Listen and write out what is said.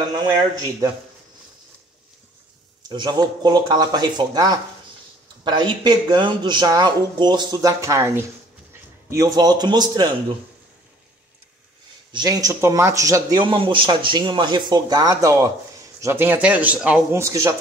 Não é ardida. Eu já vou colocar lá para refogar, para ir pegando já o gosto da carne. E eu volto mostrando. Gente, o tomate já deu uma murchadinha, uma refogada, ó. Já tem até alguns que já